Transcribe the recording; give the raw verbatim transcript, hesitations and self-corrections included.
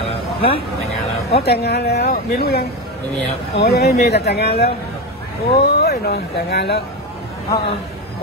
ฮะ แต่งงานแล้ว อ๋อแต่งงานแล้ว มีลูกยัง ไม่มีครับ อ๋อยังไม่มีแต่แต่งงานแล้ว โอ้ยเนาะแต่งงานแล้วเอาเอา